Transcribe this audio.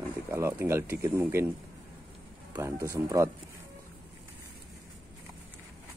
Nanti kalau tinggal dikit mungkin bantu semprot.